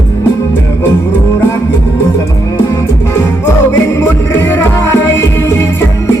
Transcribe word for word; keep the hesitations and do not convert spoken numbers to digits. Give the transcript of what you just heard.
เธอคงรู้รักอยู่เสมอ โอ้เป็นบุญหรือไร ฉัน